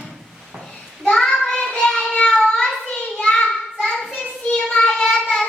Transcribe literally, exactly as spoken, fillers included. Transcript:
Добрий день, а ось і я, сонце всі моє та.